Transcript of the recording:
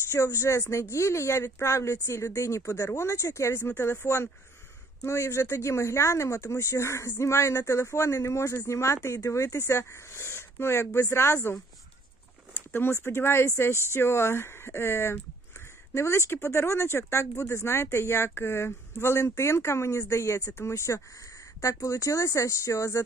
Що вже з неділі я відправлю цій людині подаруночок, я візьму телефон, ну і вже тоді ми глянемо, тому що знімаю на телефон і не можу знімати і дивитися, ну, якби зразу. Тому сподіваюся, що невеличкий подаруночок так буде, знаєте, як Валентинка, мені здається, тому що так вийшло, що за